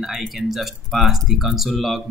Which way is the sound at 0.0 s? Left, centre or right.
Centre.